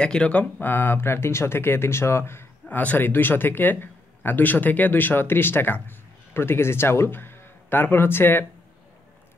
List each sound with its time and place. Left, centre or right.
0.0 s speech: centre
0.6 s speech: left
0.9 s speech: left
2.7 s speech: left
3.0 s speech: left